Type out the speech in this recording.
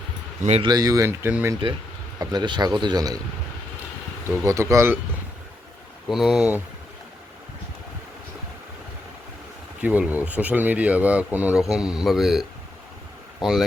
মেডলা you এন্টারটেনমেন্টে আপনাকে স্বাগত জানাই। তো গতকাল কোনো কি বলবো, সোশ্যাল মিডিয়া বা কোনো রকমভাবে অনলাইন।